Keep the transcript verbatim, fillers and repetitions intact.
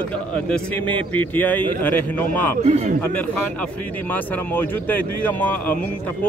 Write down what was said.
د سیمې پی ټی آی رهنما امیر خان افریدي ما سره موجود دی. دوی ما مونږ.